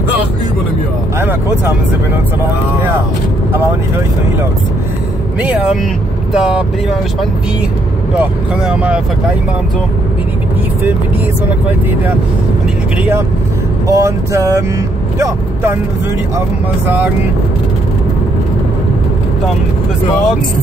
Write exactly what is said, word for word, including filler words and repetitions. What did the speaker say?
Nach über einem Jahr. Einmal kurz haben wir sie benutzt, aber auch nicht mehr. Aber auch nicht wirklich von Elox. Nee, ähm, da bin ich mal gespannt, wie, ja, können wir ja mal Vergleich machen, so, wie die, wie die filmt, wie die ist von der Qualität her und die Legria. Und ähm, ja, dann würde ich einfach mal sagen, dann bis Ja. morgen.